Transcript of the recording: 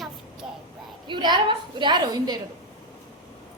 ಇವ್ರು ಯಾರವ? ಇವ್ರು ಯಾರು ಹಿಂದೆ ಇರೋದು?